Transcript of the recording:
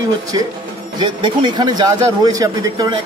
হচ্ছে যে দেখুন এখানে যা যা রয়েছে আপনি দেখতে পারেন।